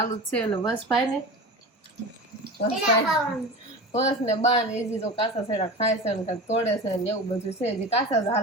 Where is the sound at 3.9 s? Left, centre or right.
Left.